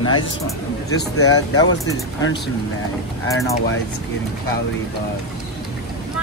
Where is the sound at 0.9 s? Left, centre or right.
Left.